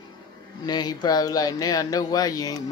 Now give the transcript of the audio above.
Now he probably like, now I know why you ain't.